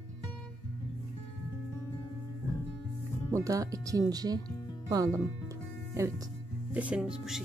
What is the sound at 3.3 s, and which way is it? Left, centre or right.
Speech, centre.